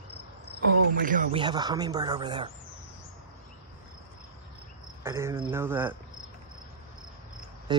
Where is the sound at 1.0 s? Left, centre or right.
Right.